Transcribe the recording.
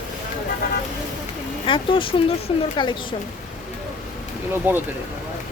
এত সুন্দর সুন্দর কালেকশন। এগুলো বড়দের।